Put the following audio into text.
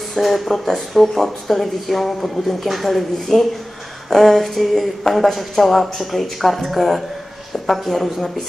Z protestu pod telewizją, pod budynkiem telewizji. Pani Basia chciała przykleić kartkę papieru z napisem.